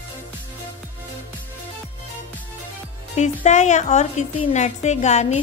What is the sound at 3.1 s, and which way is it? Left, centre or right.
A woman's voice, left.